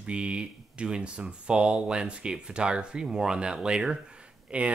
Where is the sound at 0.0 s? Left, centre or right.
Right.